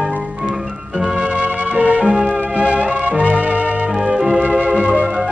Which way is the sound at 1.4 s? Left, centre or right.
Right.